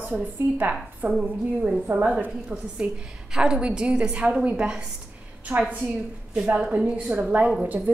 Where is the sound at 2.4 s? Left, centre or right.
Centre.